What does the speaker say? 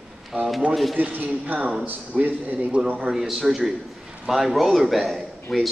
More than 15 pounds with an inguinal hernia surgery. My roller bag weighs